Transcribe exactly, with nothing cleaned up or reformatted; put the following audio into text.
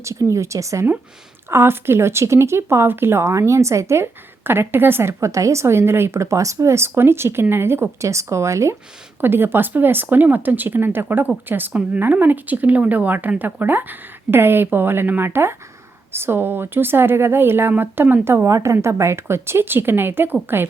Chicken use చేశాను. Half kilo చికెన్కి పావు కిలో ఆనియన్స్ అయితే కరెక్ట్గా సరిపోతాయి. సో ఇందులో ఇప్పుడు పసుపు వేసుకొని చికెన్ అనేది కుక్ చేసుకోవాలి. కొద్దిగా పసుపు వేసుకొని మొత్తం చికెన్ అంతా కూడా కుక్ చేసుకుంటున్నాను. మనకి చికెన్లో ఉండే వాటర్ అంతా కూడా డ్రై అయిపోవాలన్నమాట. సో చూసారు కదా, ఇలా మొత్తం అంతా వాటర్ అంతా బయటకు వచ్చి చికెన్ అయితే కుక్ అయిపోయింది.